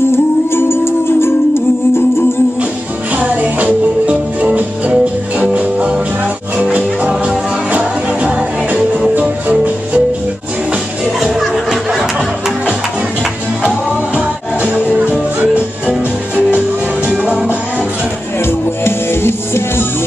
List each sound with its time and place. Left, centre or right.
0.1 s music: left
3.2 s music: right
11.1 s music: centre
13.7 s music: centre
18.4 s music: left